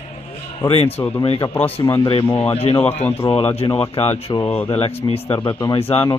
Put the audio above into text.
Lorenzo, domenica prossima andremo a Genova contro la Genova Calcio dell'ex mister Beppe Maisano.